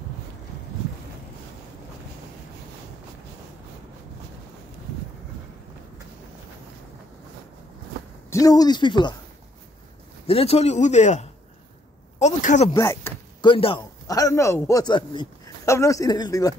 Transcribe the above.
Do you know who these people are? Did I tell you who they are? All the cars are black, going down. I don't know what's happening. I've never seen anything like